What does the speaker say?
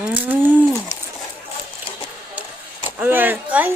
อร่อย